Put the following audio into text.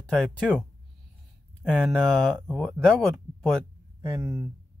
Type 2. And that would put in